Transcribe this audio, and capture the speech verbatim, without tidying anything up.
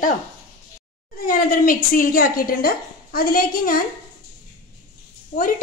കേട്ടോ. ഇത് ഞാനതൊരു മിക്സിയിലേക്ക് ആക്കിയിട്ടുണ്ട്. അതിലേക്ക് ഞാൻ ഒരു